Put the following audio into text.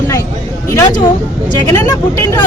ఉన్నాయి. ఈరోజు జగనన్న పుట్టినరోజు.